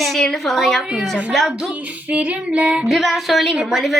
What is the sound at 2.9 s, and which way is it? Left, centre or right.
A woman's voice, centre.